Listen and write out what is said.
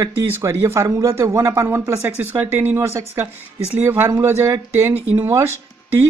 T square. ये formula तो 1 upon 1 plus x square tan inverse x का, इसलिए फार्मूला हो जाएगा tan inverse T.